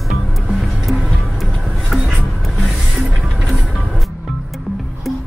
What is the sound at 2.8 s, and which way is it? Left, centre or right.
Music, centre.